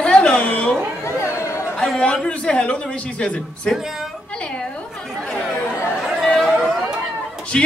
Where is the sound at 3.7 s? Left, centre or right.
Centre.